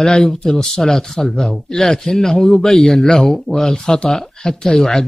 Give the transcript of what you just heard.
لا يبطل الصلاة خلفه، لكنه يبين له الخطأ حتى يعدل.